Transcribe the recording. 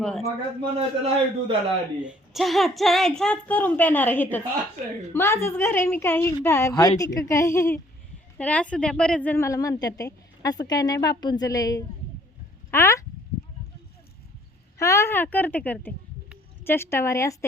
मगच म्हणायचं नाही दुधाला आली. चहा चहा चहाच करून पिणार आहे इथंच. असं आहे. माझंच घर आहे, मी काय भीती का काय? तर असू द्या, बरेच जण मला म्हणतात ते, असं काय नाही बापूंचं लय. हा हा हा, करते करते, चेष्टावारी असते.